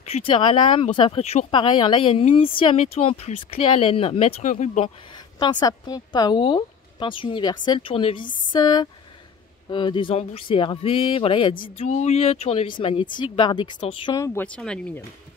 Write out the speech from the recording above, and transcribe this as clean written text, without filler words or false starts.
Cutter à lame, bon ça ferait toujours pareil, hein. Là il y a une mini scie à métaux en plus, clé à laine, mètre ruban, pince à pompe à eau, pince universelle, tournevis, des embouts CRV, voilà, il y a 10 douilles, tournevis magnétique, barre d'extension, boîtier en aluminium.